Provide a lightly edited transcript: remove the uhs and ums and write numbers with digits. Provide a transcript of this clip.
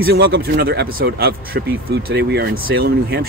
And welcome to another episode of Trippy Food. Today we are in Salem, New Hampshire.